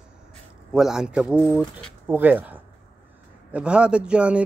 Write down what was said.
والعنكبوت وغيرها. بهذا الجانب.